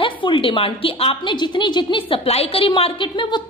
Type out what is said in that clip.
है full demand, कि आपने जितनी जितनी सप्लाई करी मार्केट में वो।